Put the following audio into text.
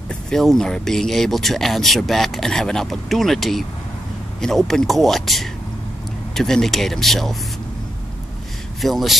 Filner being able to answer back and have an opportunity in open court to vindicate himself. Filner